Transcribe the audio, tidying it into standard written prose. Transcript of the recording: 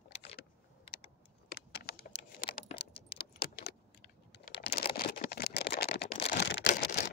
(no speech)